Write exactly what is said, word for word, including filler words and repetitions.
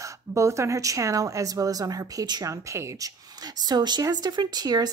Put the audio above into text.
both on her channel as well as on her Patreon page. So she has different tiers.